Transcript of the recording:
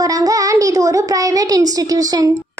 வராங்க. அண்ட் இது ஒரு பிரைவேட் இன்ஸ்டிடியூஷன்.